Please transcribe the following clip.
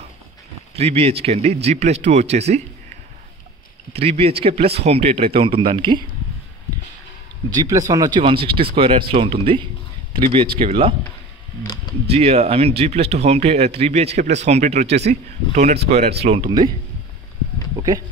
3 BHK అండి. G+2 వచ్చేసి 3 BHK plus home theatre అయితే ఉంటుంది దానికి. G+1 వచ్చి 160 స్క్వేర్ యార్డ్స్లో ఉంటుంది 3 BHK villa. I mean G+2 3 BHK plus home theatre వచ్చేసి 200 స్క్వేర్ యార్డ్స్లో ఉంటుంది. ఓకే.